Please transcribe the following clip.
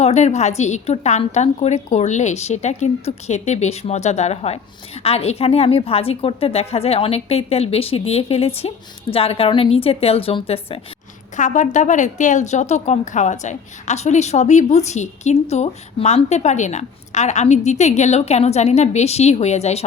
ধরনের ভাজি একটু টান টান করে করলে সেটা কিন্তু খেতে বেশ মজাদার হয়। আর এখানে আমি ভাজি করতে দেখা যায় অনেকটাই তেল বেশি দিয়ে ফেলেছি, যার কারণে নিচে তেল জমতেছে। খাবার দাবারে তেল যত কম খাওয়া যায়, আসলে সবই বুঝি কিন্তু মানতে পারি না। আর আমি দিতে গেলেও কেন জানি না বেশি হয়ে যায়।